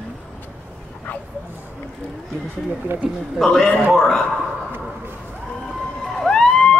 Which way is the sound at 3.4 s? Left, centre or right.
Centre.